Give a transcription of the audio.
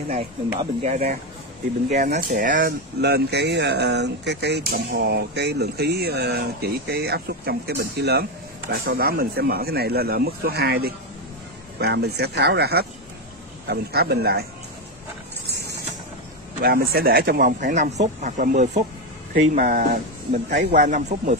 Thế này mình mở bình ga ra thì bình ga nó sẽ lên cái đồng hồ, cái lượng khí chỉ cái áp suất trong cái bình khí lớn. Và sau đó mình sẽ mở cái này lên ở mức số 2 đi, và mình sẽ tháo ra hết và mình khóa bình lại, và mình sẽ để trong vòng khoảng 5 phút hoặc là 10 phút. Khi mà mình thấy qua 5 phút 10